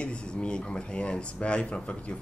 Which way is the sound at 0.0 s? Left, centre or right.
Left.